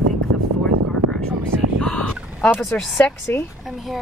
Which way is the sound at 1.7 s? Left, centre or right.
Left.